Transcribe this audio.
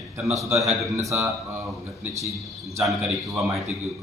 त्यांनासुद्धा ह्या घटनेची जानकारी किंवा माहिती.